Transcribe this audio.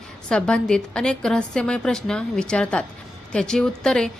संबंधित अनेक रहस्यमय प्रश्न विचारतात. त्याची उत्तरे.